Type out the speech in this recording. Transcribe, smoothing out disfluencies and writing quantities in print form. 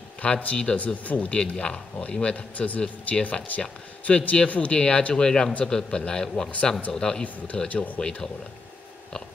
它接的是负电压哦，因为它这是接反向，所以接负电压就会让这个本来往上走到1伏特就回头了。